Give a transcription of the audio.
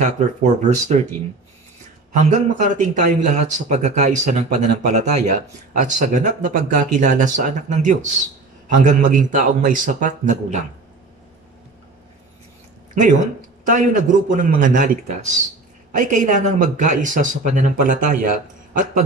Chapter 4 verse 13, hanggang makarating tayong lahat sa pagkakaisa ng pananampalataya at sa ganap na pagkakilala sa Anak ng Diyos, hanggang maging taong may sapat na gulang. Ngayon, tayo na grupo ng mga naligtas ay kailangang magkaisa sa pananampalataya at